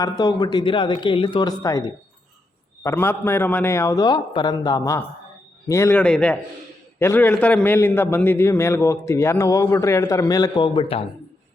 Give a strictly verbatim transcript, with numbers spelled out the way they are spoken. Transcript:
ಮರ್ತು ಹೋಗ್ಬಿಟ್ಟಿದ್ದೀರಾ, ಅದಕ್ಕೆ ಇಲ್ಲಿ ತೋರಿಸ್ತಾ ಇದ್ದೀವಿ. ಪರಮಾತ್ಮ ಇರೋ ಮನೆ ಯಾವುದೋ? ಪರಂಧಾಮ, ಮೇಲ್ಗಡೆ ಇದೆ. ಎಲ್ಲರೂ ಹೇಳ್ತಾರೆ ಮೇಲಿಂದ ಬಂದಿದ್ದೀವಿ, ಮೇಲ್ಗೆ ಹೋಗ್ತೀವಿ. ಯಾರನ್ನ ಹೋಗ್ಬಿಟ್ರೆ ಹೇಳ್ತಾರೆ ಮೇಲಕ್ಕೆ ಹೋಗ್ಬಿಟ್ಟ ಅಂತ.